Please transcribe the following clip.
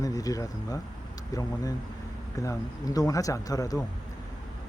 일이라든가 이런 거는 그냥 운동을 하지 않더라도.